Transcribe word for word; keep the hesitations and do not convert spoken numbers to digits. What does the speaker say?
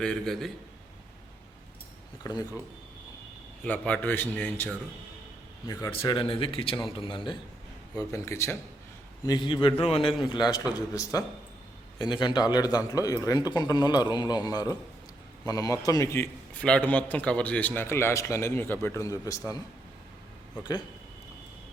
Prayer గది. ఇక్కడ మీకు ఇలా పార్టిషన్ చేయించారు. మీకు అటు సైడ్ అనేది కిచెన్ ఉంటుందండి, ఓపెన్ కిచెన్. మీకు ఈ బెడ్రూమ్ అనేది మీకు లాస్ట్లో చూపిస్తా, ఎందుకంటే ఆల్రెడీ దాంట్లో వీళ్ళు రెంట్కుంటున్న వాళ్ళు ఆ రూమ్లో ఉన్నారు. మనం మొత్తం మీకు ఈ ఫ్లాట్ మొత్తం కవర్ చేసినాక లాస్ట్లో అనేది మీకు ఆ బెడ్రూమ్ చూపిస్తాను. ఓకే.